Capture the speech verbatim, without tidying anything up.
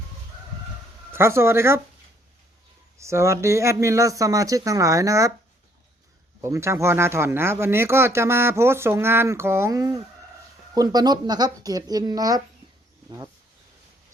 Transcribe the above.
ครับสวัสดีครับ สวัสดีแอดมินและสมาชิกทั้งหลายนะครับ ผมช่างพอนาถอนนะครับ วันนี้ก็จะมาโพสต์ส่งงานของ คุณประนตนะครับ เกียรติอินนะครับ นะครับ